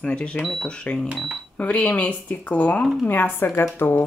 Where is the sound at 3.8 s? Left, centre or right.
Left.